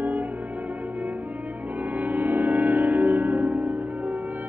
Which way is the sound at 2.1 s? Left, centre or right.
Right.